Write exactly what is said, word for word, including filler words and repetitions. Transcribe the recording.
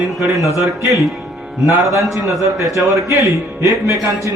कडे नजर केली, नारदांची नजर त्याच्यावर गेली, एकमेकांची.